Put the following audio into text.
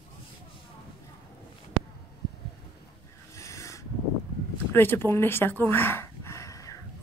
Vezi ce pocnește acum.